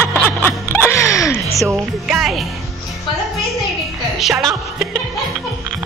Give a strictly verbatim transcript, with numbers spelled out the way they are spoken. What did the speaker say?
सो काय? माझा face edit कर. Shut up.